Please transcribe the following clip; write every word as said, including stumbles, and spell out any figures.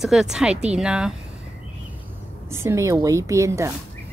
这个菜地呢是没有围边的。